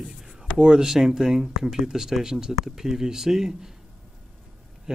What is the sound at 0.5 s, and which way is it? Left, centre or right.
Speech, centre.